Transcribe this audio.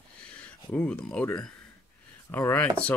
Ooh, the motor. All right, so